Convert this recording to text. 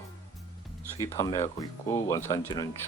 수입 판매하고 있고 원산지는